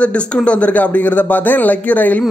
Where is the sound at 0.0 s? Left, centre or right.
Left.